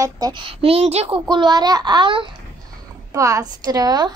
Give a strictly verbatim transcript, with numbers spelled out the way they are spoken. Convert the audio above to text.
Minge cu culoarea albastră.